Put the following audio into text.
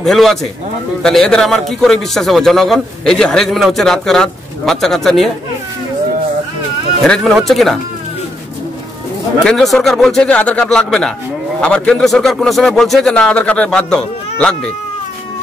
Value আছে। তাহলে এদের আমার কি করে বিশ্বাস হবে জনগণ? এই যে হ্যারাসমেন্ট হচ্ছে রাত রাত বাচ্চা কাচ্চা নিয়ে হ্যারাসমেন্ট হচ্ছে কিনা? কেন্দ্র সরকার বলছে যে আধার কার্ড লাগবে না, আবার কেন্দ্র সরকার কোনো সময় বলছে যে না, আধার কার্ডের বাধ্য লাগবে।